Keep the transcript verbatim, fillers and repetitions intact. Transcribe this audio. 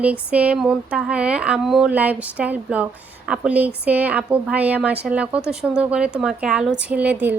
লিখছে মুনতাহারের আম্মু lifestyle blog. আপু লিখছে, আপু ভাইয়া মাশাল্লাহ কত সুন্দর করে তোমাকে আলু ছিলে দিল।